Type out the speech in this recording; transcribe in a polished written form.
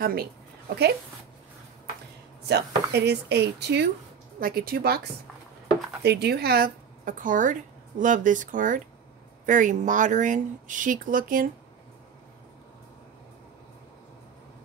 Coming. Okay? So it is a two box. They do have a card. Love this card. Very modern, chic looking.